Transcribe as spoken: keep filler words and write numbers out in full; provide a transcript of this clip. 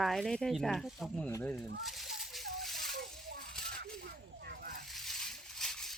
ายเลยเด้อ กิน จ้ะ ทุกมือเลย.